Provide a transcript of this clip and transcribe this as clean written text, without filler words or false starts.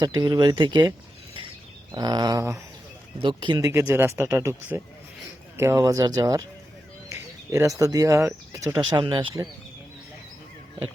টিভির বাড়ি থেকে দক্ষিণ দিকে যে রাস্তাটা ঢুকছে কেওয়া বাজার যাওয়ার, এই রাস্তা দিয়া কিছুটা সামনে আসলে।